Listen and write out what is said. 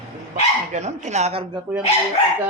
Yung box na gano'n, kinakarga ko yan kuya pagka.